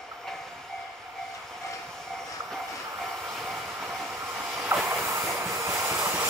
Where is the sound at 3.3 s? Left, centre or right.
Centre.